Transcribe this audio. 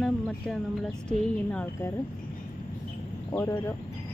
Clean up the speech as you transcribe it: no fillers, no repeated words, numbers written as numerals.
മറ്റേ നമ്മൾ സ്റ്റേ ചെയ്യുന്ന ആൾക്കാർ ഓരോരോ.